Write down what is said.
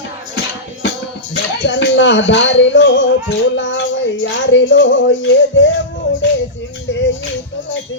లచ్చన్న దారిలో పూల వయ్యారిలో ఏ దేవుడే సిండే ఈ తులసి.